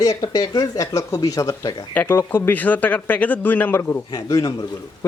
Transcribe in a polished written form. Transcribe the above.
একটা প্যাকেজ 1,20,000 টাকা। 1,20,000 টাকার প্যাকেজে 2 নাম্বার গরু। হ্যাঁ, 2 নম্বর গরু।